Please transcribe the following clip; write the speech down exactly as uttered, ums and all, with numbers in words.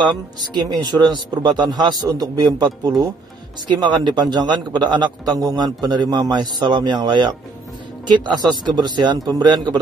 Skim insurans perubatan khas untuk B empat puluh, skim akan dipanjangkan kepada anak tanggungan penerima MySalam yang layak. Kit asas kebersihan, pemberian kepada